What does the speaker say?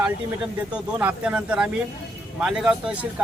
Ultimatum देतो. 2 हप्त्यानंतर आम्ही मालेगाव तहसील.